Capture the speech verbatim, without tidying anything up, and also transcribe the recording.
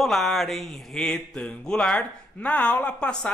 Polar em retangular. Na aula passada,